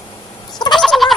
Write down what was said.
Ito gamitin mo.